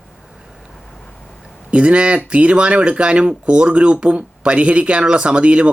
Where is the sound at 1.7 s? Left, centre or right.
Right.